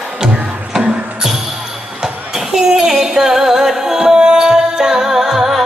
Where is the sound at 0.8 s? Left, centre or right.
Right.